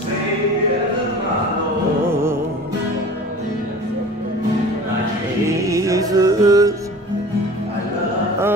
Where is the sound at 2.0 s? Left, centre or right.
Centre.